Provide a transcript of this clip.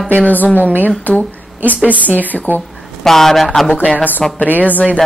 Apenas um momento específico para abocanhar a sua presa e dar.